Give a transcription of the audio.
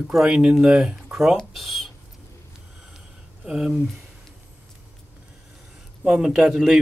Grain in their crops. Mum and Dad are leaving.